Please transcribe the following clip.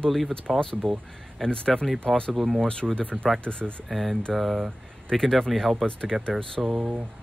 Believe it's possible, and it's definitely possible more through different practices, and they can definitely help us to get there. So.